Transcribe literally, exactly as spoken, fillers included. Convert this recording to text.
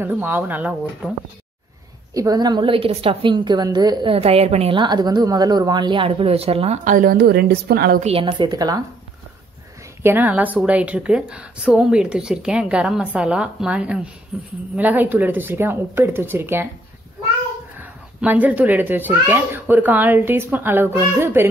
வந்து மாவு நல்லா ஊறட்டும். இப்போ வந்து நம்ம உள்ள வைக்கிற ஸ்டஃபிங்க்கு வந்து தயார் பண்ணிடலாம். அதுக்கு வந்து முதல்ல ஒரு வாணலியை அடுப்பில் வச்சிடலாம். அதில் வந்து ஒரு ரெண்டு ஸ்பூன் அளவுக்கு எண்ணெய் சேர்த்துக்கலாம். ஏன்னா நல்லா சூடாயிட்டு இருக்கு. சோம்பு எடுத்து வச்சிருக்கேன், கரம் மசாலா, ம மிளகாய் தூள் எடுத்து வச்சிருக்கேன், உப்பு எடுத்து வச்சிருக்கேன், மஞ்சள் தூள் எடுத்து வச்சிருக்கேன். ஒரு கால் டீஸ்பூன் அளவுக்கு வந்து பெருங்காய.